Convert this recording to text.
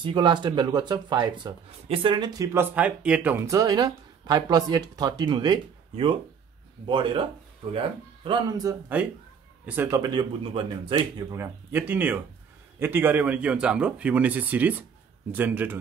C को last time value कति छ? 5 छ। यसरी नै 3 + 5 8 हुन्छ हैन, 5 + 8 13 हुँदै यो बढेर प्रोग्राम रन हुन्छ है। यसरी तपाईले यो बुझ्नुपर्ने हुन्छ है। यो प्रोग्राम यति नै हो। यति गर्यो भने के हुन्छ, हाम्रो Fibonacci series generate हुन्छ।